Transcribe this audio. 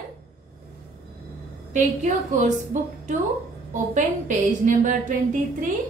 Take your course book to open page number 23.